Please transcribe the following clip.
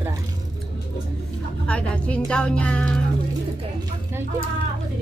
Ada cincaunya.